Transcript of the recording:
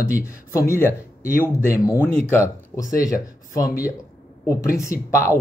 De família eudemônica, ou seja, família, o principal